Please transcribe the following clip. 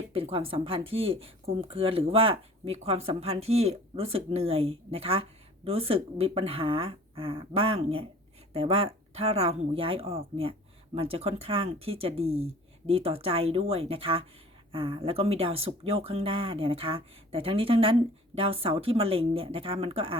เป็นความสัมพันธ์ที่คลุมเครือหรือว่ามีความสัมพันธ์ที่รู้สึกเหนื่อยนะคะ รู้สึกมีปัญหา บ้างเนี่ยแต่ว่าถ้าราหูย้ายออกเนี่ยมันจะค่อนข้างที่จะดีต่อใจด้วยนะคะ แล้วก็มีดาวศุกร์โยกข้างหน้าเนี่ยนะคะ แต่ทั้งนี้ทั้งนั้นดาวเสาร์ที่มะเร็งเนี่ยนะคะมันก็อา